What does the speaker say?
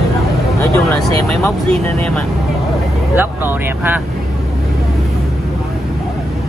Nói chung là xe máy móc zin anh em ạ. Lóc đồ đẹp ha.